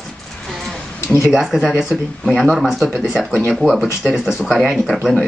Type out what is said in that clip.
Ніфіга, сказав я собі, моя норма 150 коньяку або 400 сухаря, ні краплиною.